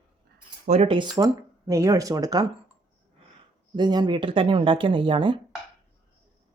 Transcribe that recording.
1 teaspoon നെയ്യ് ഒഴിച്ചു കൊടുക്കാം. ഇത് ഞാൻ വീട്ടിൽ തന്നെ ഉണ്ടാക്കിയ നെയ്യാണ്.